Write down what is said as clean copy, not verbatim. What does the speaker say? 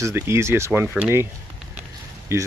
This is the easiest one for me. Using